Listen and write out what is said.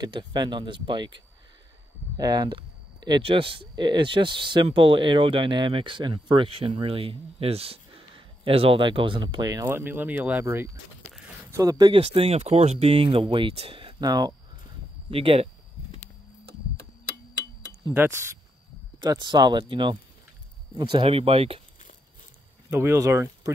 Could defend on this bike. And it's just simple aerodynamics and friction really is all that goes into play. Now let me elaborate. So the biggest thing, of course, being the weight. Now, you get it. That's solid, you know. It's a heavy bike. The wheels are pretty